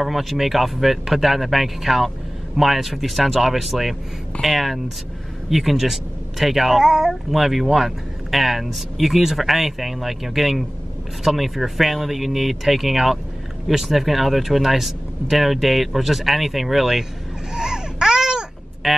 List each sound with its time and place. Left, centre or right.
0.0 s speech: centre
17.6 s baby cry: centre
18.8 s speech: centre